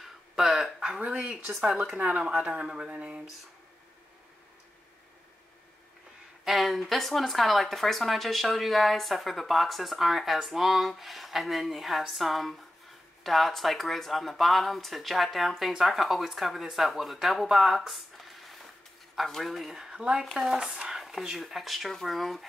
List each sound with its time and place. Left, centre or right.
0.0 s dog: centre
0.7 s speech: centre
2.0 s speech: right
2.2 s speech: centre
6.4 s speech: centre
19.9 s speech: centre
21.0 s a sound: centre
21.4 s speech: centre